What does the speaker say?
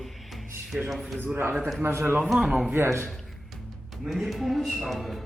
Świeżą fryzurę, ale tak nażelowaną, wiesz. No nie pomyślałbym.